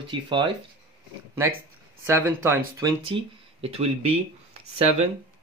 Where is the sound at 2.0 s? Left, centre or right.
Centre.